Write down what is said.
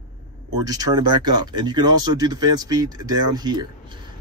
or just turn it back up. And you can also do the fan speed down here.